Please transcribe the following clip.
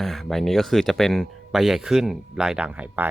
ใบนี้ก็คือจะเป็นใบใหญ่ขึ้นลายด่างหายไป